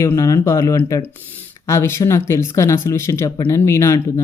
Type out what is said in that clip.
ఉన్నానని బాలు అంటాడు. ఆ విషయం నాకు తెలుసు, కానీ అసలు విషయం చెప్పండి అని మీనా అంటుంది.